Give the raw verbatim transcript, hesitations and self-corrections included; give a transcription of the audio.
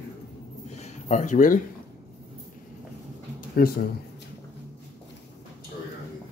All right, you ready? Here's some. Oh, yeah.